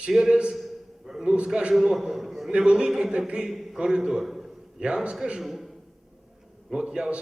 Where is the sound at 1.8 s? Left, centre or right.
Centre.